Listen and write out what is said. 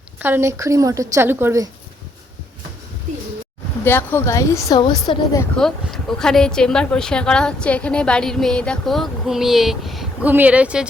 কারণ এক্ষুনি মোটর চালু করবে। দেখো গাইস অবস্থাটা দেখো, ওখানে চেম্বার পরিষ্কার করা হচ্ছে, এখানে বাড়ির মেয়ে দেখো ঘুমিয়ে ঘুমিয়ে রয়েছে।